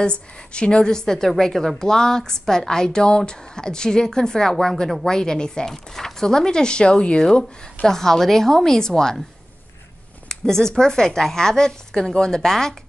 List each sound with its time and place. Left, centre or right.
0.0 s a woman's voice: left
7.8 s a woman's voice: centre
10.2 s a woman's voice: centre